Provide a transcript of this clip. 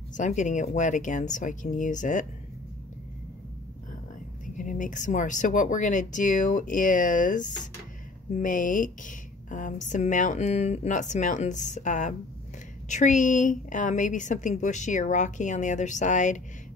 So I'm getting it wet again so I can use it. I think I'm gonna make some more. So what we're gonna do is make some mountain, not some mountains, tree, maybe something bushy or rocky on the other side.